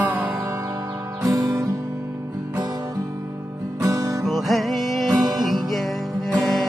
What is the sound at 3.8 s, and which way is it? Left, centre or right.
Music, right.